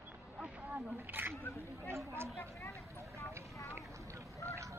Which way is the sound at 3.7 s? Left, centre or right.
Right.